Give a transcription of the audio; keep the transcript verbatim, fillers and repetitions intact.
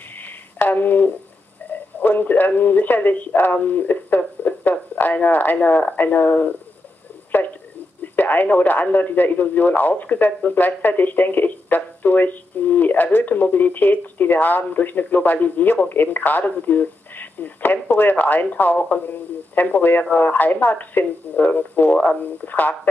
Ähm, und ähm, sicherlich ähm, ist das, ist das eine, eine, eine, vielleicht ist der eine oder andere dieser Illusion aufgesetzt und gleichzeitig denke ich, dass durch die erhöhte Mobilität, die wir haben, durch eine Globalisierung eben gerade so dieses, dieses temporäre Eintauchen, dieses temporäre Heimatfinden irgendwo ähm, gefragt.